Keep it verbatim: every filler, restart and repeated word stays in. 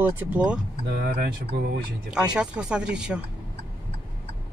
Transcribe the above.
Было тепло. Да, раньше было очень тепло. А сейчас посмотри, что.